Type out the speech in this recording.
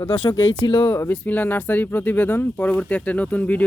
তো দর্শক, এই ছিল বিসমিল্লাহ নার্সারি প্রতিবেদন। পরবর্তী একটা নতুন ভিডিও।